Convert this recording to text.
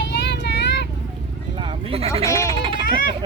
หลามวิ่ง โอเค